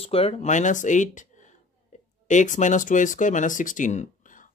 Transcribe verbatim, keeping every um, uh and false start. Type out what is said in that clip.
Square minus eight x minus two y square minus sixteen.